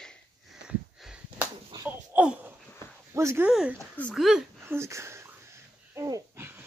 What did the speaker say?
Oh, what's good? What's good? What's good? Oh.